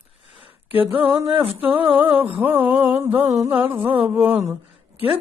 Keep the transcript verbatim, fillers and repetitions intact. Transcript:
Και των φτωχών των ανθρώπων. Και